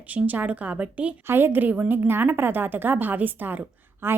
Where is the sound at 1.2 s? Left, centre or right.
Right.